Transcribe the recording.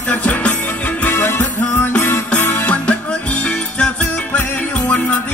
จะเช็ด วันเพชรหาย วันเพชรเอ้ยจะซื้อเปลยวนที่